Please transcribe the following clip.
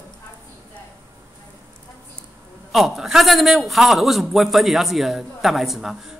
哦，它在那边好好的，为什么不会分解掉自己的蛋白质吗？